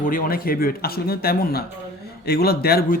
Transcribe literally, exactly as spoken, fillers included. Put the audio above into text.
ভরি, অনেক heavy weight, আসলে কিন্তু তেমন না। এগুলো দেড় ভরি।